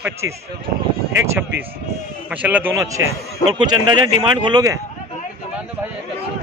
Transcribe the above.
25, 1.26। माशाल्लाह दोनों अच्छे हैं। और कुछ अंदाजा डिमांड खोलोगे?